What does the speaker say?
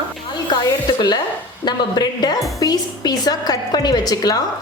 பால் காயறதுக்குள்ள நம்ம பிரெட்டை பீஸ் பீஸாக கட் பண்ணி வச்சுக்கலாம்.